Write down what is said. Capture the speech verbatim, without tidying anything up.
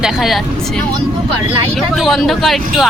দেখা যাচ্ছে। অন্ধকার, লাইট একটু অন্ধকার, একটু।